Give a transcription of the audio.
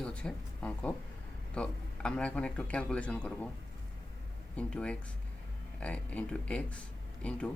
হচ্ছে অঙ্ক। তো আমরা এখন একটু ক্যালকুলেশন করব। Into x into x into.